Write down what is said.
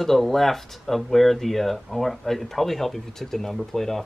To the left of where the it'd probably help if you took the number plate off.